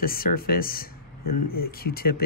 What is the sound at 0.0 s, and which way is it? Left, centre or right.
Speech, left.